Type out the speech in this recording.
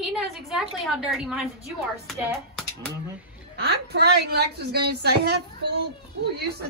He knows exactly how dirty-minded you are, Steph. Mm-hmm. I'm praying Lex is going to say have full use of